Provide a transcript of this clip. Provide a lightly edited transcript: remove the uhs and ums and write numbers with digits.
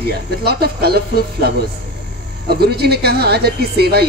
With lot of colorful flowers. और गुरुजी ने कहा आज आपकी सेवा।